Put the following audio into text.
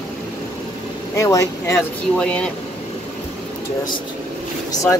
Anyway, it has a keyway in it. Just slide.